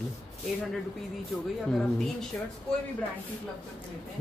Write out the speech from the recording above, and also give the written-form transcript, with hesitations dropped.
800 rupees each हो गई। अगर आप 3 शर्ट्स कोई भी ब्रांड की क्लब करके लेते हैं।